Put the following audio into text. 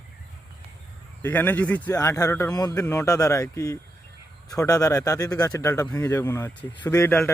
এখানে যদি 18টার মধ্যে 9টা দাঁড়ায় কি 6টা দাঁড়ায়, তাতেই তো গাছের ডালটা ভেঙে যাবে মনে হচ্ছে। শুধু এই ডালটা।